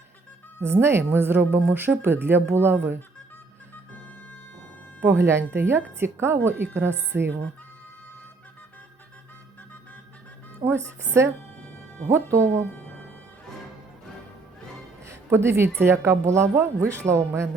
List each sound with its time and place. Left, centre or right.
0.6 s speech: right
5.0 s speech: right
7.1 s speech: right
10.7 s speech: right
11.6 s music: left
12.1 s speech: right
15.0 s music: right
15.8 s speech: right